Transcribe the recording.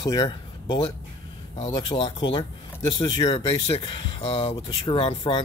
Clear bullet. Looks a lot cooler. This is your basic with the screw on front.